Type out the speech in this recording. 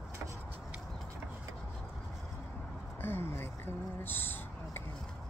Oh my gosh. Okay.